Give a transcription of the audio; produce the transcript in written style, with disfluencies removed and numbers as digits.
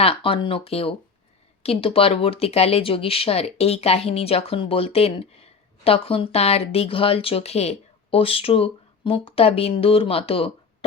অন্য কেউ। কিন্তু পরবর্তীকালে যোগীশ্বর এই কাহিনী যখন বলতেন, তখন তাঁর দীঘল চোখে অশ্রু মুক্তাবিন্দুর মতো।